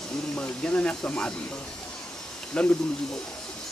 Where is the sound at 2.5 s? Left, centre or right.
Centre.